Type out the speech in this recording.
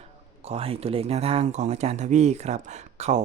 ขอให้ตัวเลขแนวทางของอาจารย์ทวีครับ เข้า